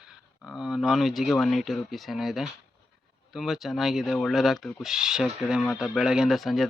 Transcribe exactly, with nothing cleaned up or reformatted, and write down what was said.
ನಾನ್ ವೆಜ್ಜಿಗೆ one eighty rupees ಏನೋ ಇದೆ. ತುಂಬ ಚೆನ್ನಾಗಿದೆ, ಒಳ್ಳೆಯದಾಗ್ತದೆ, ಖುಷಿ ಆಗ್ತದೆ ಮತ್ತು ಬೆಳಗ್ಗೆಯಿಂದ ಸಂಜೆ.